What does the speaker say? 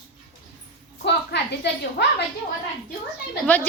ખો ખાધે જજો હો, વચ્ચે હો રાખજો હો નહીં. વચ્ચે.